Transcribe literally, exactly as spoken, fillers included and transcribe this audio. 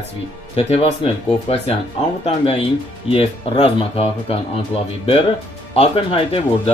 Թեթևացնել կովկասյան անվտանգային և ռազմաքաղաքական անկլավի բեռը, ակնհայտ է, որ դա։